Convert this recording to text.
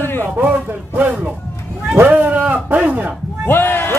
La voz del pueblo. ¡Fuera Peña! ¡Fuera!